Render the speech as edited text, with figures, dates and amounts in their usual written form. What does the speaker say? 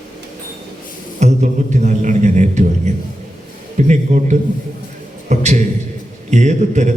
അത് 94-ലാണ് ഞാൻ ഏറ്റുവാങ്ങിയത്. പിന്നെ ഇങ്ങോട്ട് പക്ഷേ ഏത് തരത്തിൽ.